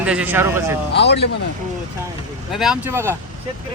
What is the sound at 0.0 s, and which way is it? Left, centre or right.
Speech, centre.